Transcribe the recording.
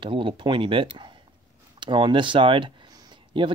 A little pointy bit. On this side, you have a